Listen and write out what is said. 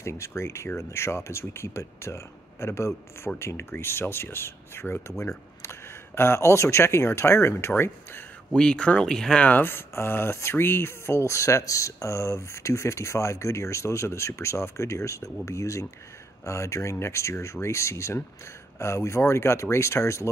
Everything's great here in the shop as we keep it at about 14 degrees Celsius throughout the winter. Also checking our tire inventory, we currently have three full sets of 255 Goodyears. Those are the super soft Goodyears that we'll be using during next year's race season. We've already got the race tires.